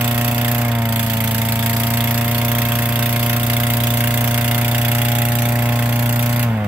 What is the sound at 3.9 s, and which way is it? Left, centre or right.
Engine, right.